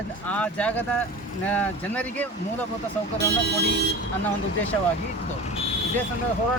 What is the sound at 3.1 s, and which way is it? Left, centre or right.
Speech, right.